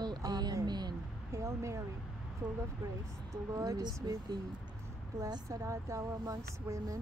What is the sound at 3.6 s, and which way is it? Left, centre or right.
Speech, right.